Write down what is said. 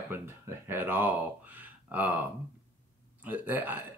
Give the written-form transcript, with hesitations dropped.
Happened at all.